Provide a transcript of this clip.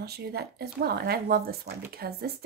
I'll show you that as well. And I love this one because this